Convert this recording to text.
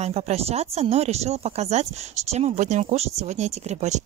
Вами попрощаться, но решила показать, с чем мы будем кушать сегодня эти грибочки.